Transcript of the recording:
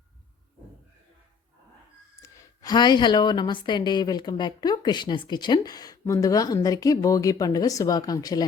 Hi, hello, నమస్తే అండి. Welcome back to Krishna's kitchen. ముందుగా అందరికీ భోగి పండుగ శుభాకాంక్షలు.